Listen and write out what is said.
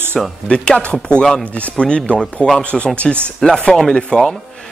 Des 4 programmes disponibles dans le programme 66, la forme et les formes.